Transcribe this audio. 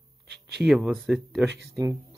Tia, você. Eu acho que você tem.